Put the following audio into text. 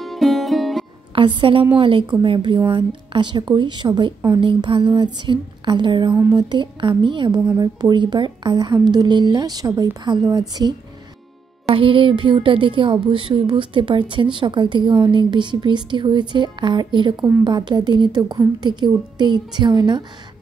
আসসালামু আলাইকুম এভরিওয়ান, আশা করি সবাই অনেক ভালো আছেন। আল্লাহর রহমতে আমি এবং আমার পরিবার আলহামদুলিল্লাহ সবাই ভালো আছি। বাহিরের ভিউটা দেখে অবশ্যই বুঝতে পারছেন সকাল থেকে অনেক বেশি বৃষ্টি হয়েছে, আর এরকম বাদলা দিনে তো ঘুম থেকে উঠতে ইচ্ছে হয় না।